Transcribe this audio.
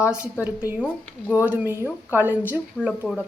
பாசிப்பருப்பையும் கோதுமையும் களைஞ்சு உள்ளே போட.